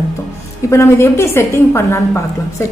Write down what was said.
அர்த்தம். இப்போ நம்ம இதை எப்படி செட்டிங் பண்ணலான்னு பார்க்கலாம்.